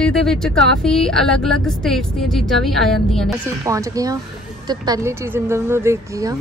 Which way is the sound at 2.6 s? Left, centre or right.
Centre.